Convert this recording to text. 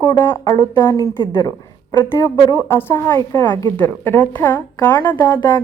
ಕೂಡ ಅಳುತ್ತಾ ನಿಂತಿದ್ದರು. ಪ್ರತಿಯೊಬ್ಬರೂ ಅಸಹಾಯಕರಾಗಿದ್ದರು. ರಥ ಕಾಣದಾದಾಗ.